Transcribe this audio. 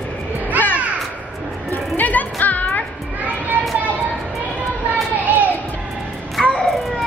No, that's R. I know where the middle letter is.